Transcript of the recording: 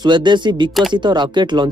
ସ୍ୱଦେଶୀ ବିକଶିତ ରକେଟ।